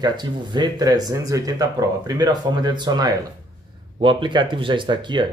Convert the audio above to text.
Aplicativo V380 Pro, a primeira forma de adicionar ela. O aplicativo já está aqui, ó.